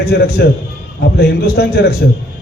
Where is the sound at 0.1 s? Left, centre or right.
Left.